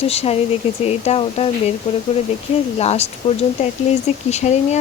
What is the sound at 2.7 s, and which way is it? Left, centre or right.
Speech, left.